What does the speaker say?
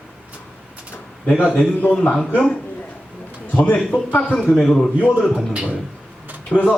내가 낸 돈만큼 전액 똑같은 금액으로 리워드를 받는 거예요. 그래서.